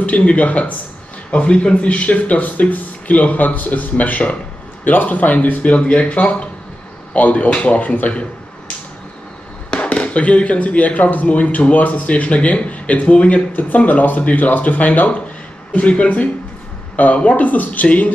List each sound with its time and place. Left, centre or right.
0.0 s speech: left
7.2 s speech: left
9.7 s speech: left
16.9 s speech: left